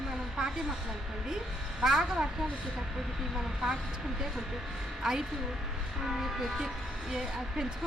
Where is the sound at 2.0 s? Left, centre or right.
Right.